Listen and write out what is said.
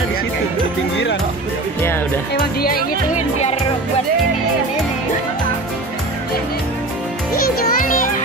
Di situ, di pinggiran. Ya udah. Emang dia gituin biar buat ini.